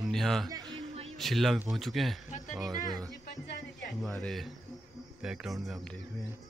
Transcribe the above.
हम यहाँ शिल्ला में पहुंच चुके हैं और हमारे बैकग्राउंड में आप देख रहे हैं।